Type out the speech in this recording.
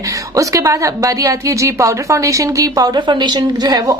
उसके बाद बारी आती है जी पाउडर फाउंडेशन की। पाउडर फाउंडेशन जो है वो